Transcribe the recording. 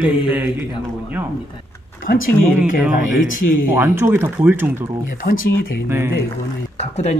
백이 된 거군요. 합니다. 펀칭이 이렇게 다 네. H 안쪽이 다 보일 정도로. 예, 펀칭이 돼 있는데 이거는 갖고 다니.